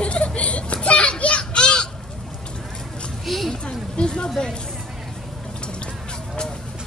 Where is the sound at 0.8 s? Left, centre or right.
Left.